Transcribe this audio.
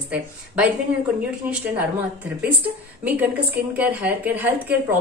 బయట నేను ఒక nutritionist and aroma therapist. మీకు కనుక skin care, hair care, health care.